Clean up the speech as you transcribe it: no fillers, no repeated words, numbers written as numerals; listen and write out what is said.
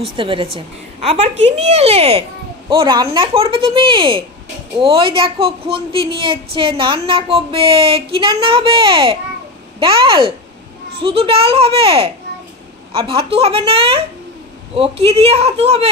বুঝতে পেরেছে। আবার কি নিয়ে এলে? ও রান্না করবে তুমি? ওই দেখো খুন্তি নিয়েছে, রান্না করবে। কি রান্না হবে? ডাল? শুধু ডাল হবে? আর ভাতু হবে না? ও কি দিয়ে ভাতু হবে?